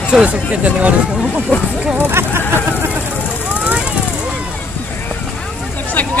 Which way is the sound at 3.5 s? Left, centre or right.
Right.